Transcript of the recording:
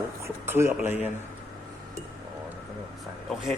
เคลือบอะไรเงี้ยนะ อ๋อแล้วก็ใส่โอเค